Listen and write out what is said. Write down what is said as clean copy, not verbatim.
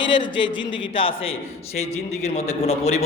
যে জিন্দিগিটা আছে সেই জিন্দিগির মধ্যে কোনো পরিবর্তন।